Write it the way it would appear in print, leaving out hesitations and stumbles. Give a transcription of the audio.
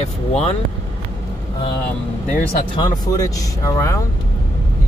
F1. There's a ton of footage around.